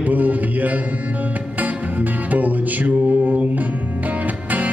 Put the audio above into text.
Был я ни палачом.